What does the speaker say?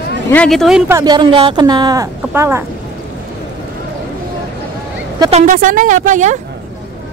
Ya gituin Pak biar nggak kena kepala. Ke tangga sana ya Pak ya.